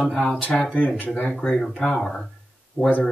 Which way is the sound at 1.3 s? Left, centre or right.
Centre.